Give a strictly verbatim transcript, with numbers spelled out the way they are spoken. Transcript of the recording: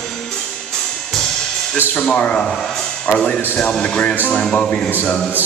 This is from our, uh, our latest album, The Grand Slambovians. Uh, it's